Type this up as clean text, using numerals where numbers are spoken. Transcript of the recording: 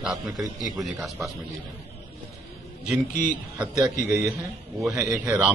रात में करीब 1 बजे के आसपास मिली है। जिनकी हत्या की गई है वो है, एक है राम।